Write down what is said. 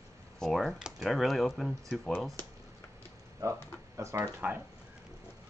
Four? Did I really open two foils? Oh, that's our tie?